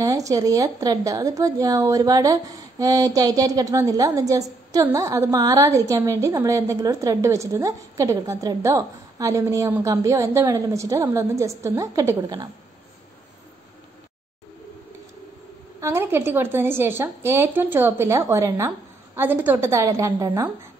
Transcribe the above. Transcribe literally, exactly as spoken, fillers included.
ചെറിയ ത്രെഡ്, അതിപ്പോൾ ഒരുപാട് ടൈറ്റായിട്ട് കെട്ടണമെന്നില്ല, ഒന്ന് ജസ്റ്റ് ഒന്ന് അത് മാറാതിരിക്കാൻ വേണ്ടി നമ്മൾ എന്തെങ്കിലും ഒരു ത്രെഡ് വെച്ചിട്ടൊന്ന് കെട്ടിക്കൊടുക്കാം. ത്രെഡോ അലുമിനിയം കമ്പിയോ എന്തോ വേണമെങ്കിലും വെച്ചിട്ട് നമ്മളൊന്ന് ജസ്റ്റ് ഒന്ന് കെട്ടിക്കൊടുക്കണം. അങ്ങനെ കെട്ടിക്കൊടുത്തതിന് ശേഷം ഏറ്റവും ടോപ്പിൽ ഒരെണ്ണം, അതിന്റെ തൊട്ട് താഴെ രണ്ടെണ്ണം,